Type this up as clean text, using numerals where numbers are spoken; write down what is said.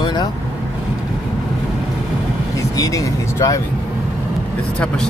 Now? He's eating and he's driving. This is the type of shit.